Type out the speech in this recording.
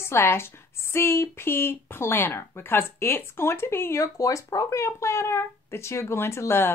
/CP planner, because it's going to be your course program planner that you're going to love.